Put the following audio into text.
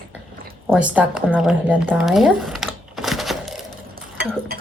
Ось так вона виглядає.